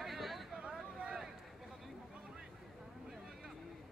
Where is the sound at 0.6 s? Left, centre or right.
Right.